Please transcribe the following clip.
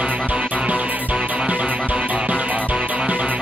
(no speech)